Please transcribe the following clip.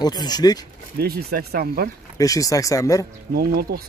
33lik 581 581 00.